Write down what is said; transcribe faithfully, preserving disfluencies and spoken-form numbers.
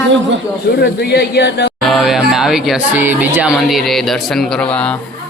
સુરત ગયા. હવે અમે આવી ગયા છીએ બીજા મંદિરે દર્શન કરવા.